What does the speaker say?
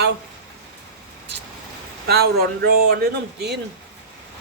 ข้าวร้อนๆ หรือหนมจีน